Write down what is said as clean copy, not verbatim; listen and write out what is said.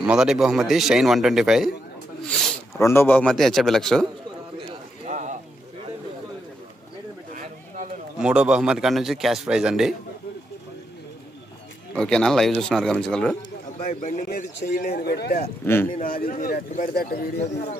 మొదటి బహుమతి షైన్ 125, రెండో బహుమతి హెచ్ఎఫ్ డీలక్స్, మూడో బహుమతి కాడ నుంచి క్యాష్ ప్రైజ్ అండి. ఓకేనా? లైవ్ చూస్తున్నారు, గమనించగలరు. అబ్బాయి బండి మీద చెయ్యి నేను పెట్టా, బండి నాది, మీరు ఎట్ట పడితే అట్ట వీడియో తీయొద్దు.